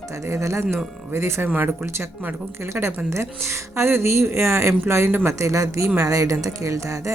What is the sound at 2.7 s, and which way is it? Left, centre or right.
A woman's voice, right.